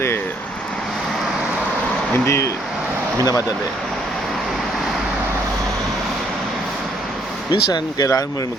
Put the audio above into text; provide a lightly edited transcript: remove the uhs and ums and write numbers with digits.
Hindi minamadali. Minsan, kailangan mo rin.